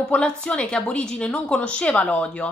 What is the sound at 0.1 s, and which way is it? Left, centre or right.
Speech, left.